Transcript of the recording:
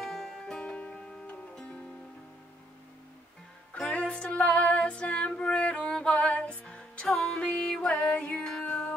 Crystallized and brittle wise, told me where you